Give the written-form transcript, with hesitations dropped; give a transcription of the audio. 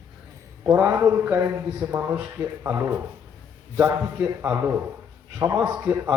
কোরআনুল কারীম দিছে মানুষকে আলো, জাতিকে আলো, সমাজকে।